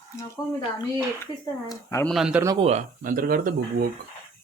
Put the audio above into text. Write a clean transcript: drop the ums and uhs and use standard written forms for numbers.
नको, मी एकटीच तर आहे. अरे मग नंतर नको का? नंतर करतो भूक भूक.